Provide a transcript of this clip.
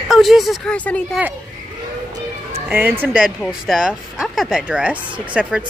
Oh, Jesus Christ, I need that. And some Deadpool stuff. I've got that dress, except for it's